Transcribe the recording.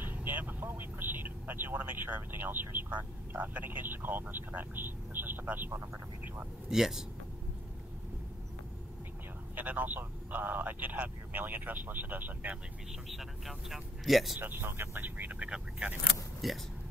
And before we proceed, I do want to make sure everything else here is correct. If any case the call disconnects, is this the best phone number to reach you at? Yes. Thank you. And then also, I did have your mailing address listed as a Family Resource Center downtown. Yes. Is that still a good place for you to pick up your county mail? Yes.